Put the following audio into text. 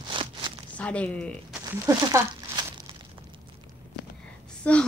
Sade. So.